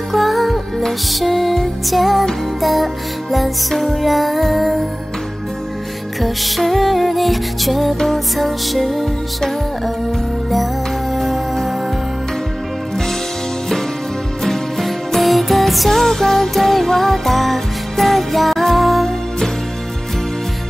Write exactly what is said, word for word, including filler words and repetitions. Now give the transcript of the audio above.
光了时间的烂俗人，可是你却不曾施舍而凉。你的酒馆对我打了烊。